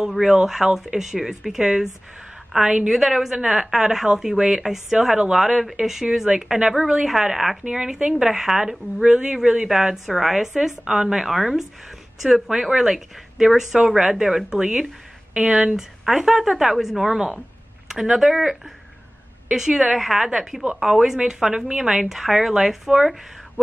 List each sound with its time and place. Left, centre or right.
0.2 s a woman's voice: centre
2.9 s a woman's voice: centre
19.5 s a woman's voice: centre
22.0 s a woman's voice: centre